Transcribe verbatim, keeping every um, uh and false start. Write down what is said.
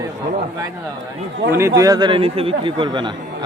উনি দুই হাজারের নিচে বিক্রি করবে না।